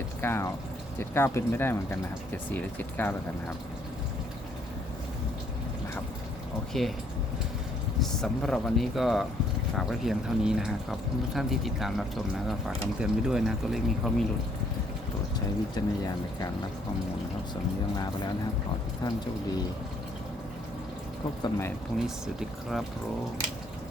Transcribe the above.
79 79เป็นไม่ได้เหมือนกันนะครับ 74 และ 79 แล้วกันนะครับ นะครับ โอเค สำหรับวันนี้ก็ฝากไว้เพียงเท่านี้นะฮะขอบคุณทุกท่านที่ติดตามรับชมนะก็ฝากคำเตือนไว้ด้วยนะ ตัวเลขมีเข้ามีหลุด โปรดใช้วิจารณญาณในการรับข้อมูลนะครับส่วนเรื่องลาไปแล้วนะครับ ขอทุกท่านโชคดี พบกันใหม่พรุ่งนี้สวัสดีครับผม